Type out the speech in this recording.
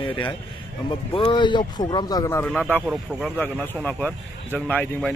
ओरैहाय। होमबा बैयाव प्रग्राम जागोन आरोना, दा हराव प्रग्राम जागोन ना सनाफोर। जों नायदिंबाय।